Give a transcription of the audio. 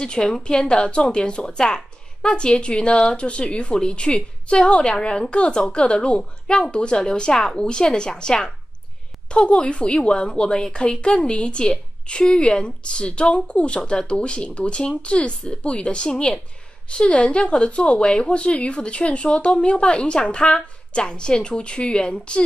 是全篇的重点所在。那结局呢，就是渔父离去，最后两人各走各的路，让读者留下无限的想象。透过渔父一文，我们也可以更理解屈原始终固守着独醒独清、至死不渝的信念。世人任何的作为或是渔父的劝说都没有办法影响他，展现出屈原至。